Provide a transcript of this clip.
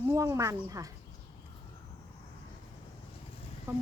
ม่วงมันค่ะ